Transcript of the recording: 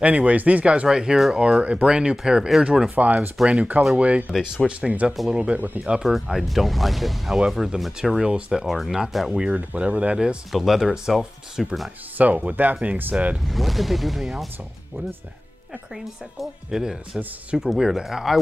Anyways, these guys right here are a brand new pair of Air Jordan 5s, brand new colorway. They switched things up a little bit with the upper. I don't like it. However, the materials that are not that weird, whatever that is, the leather itself, super nice. So with that being said, what did they do to the outsole? What is that? A creamsicle. It is. It's super weird. I